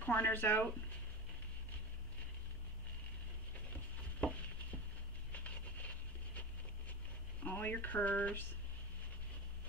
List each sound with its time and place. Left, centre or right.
0.0 s speech: left
5.3 s dog: left
7.4 s speech: left